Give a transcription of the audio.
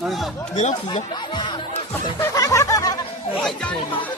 Bilang siya.